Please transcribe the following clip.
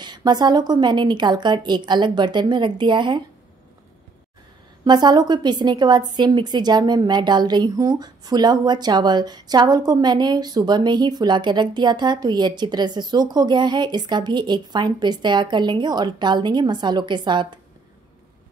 मसालों को मैंने निकालकर एक अलग बर्तन में रख दिया है। मसालों को पीसने के बाद same mixie jar में मैं डाल रही हूँ फुला हुआ चावल। चावल को मैंने सुबह में ही फुला के रख दिया था, तो ये अच्छी तरह से सोख हो गया है। इसका भी एक फाइन पेस्ट तैयार कर लेंगे और डाल देंगे मसालों के साथ।